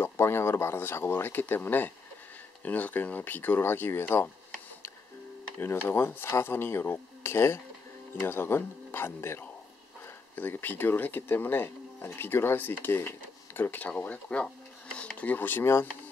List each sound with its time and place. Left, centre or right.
0.0 s speech: left
5.6 s speech: left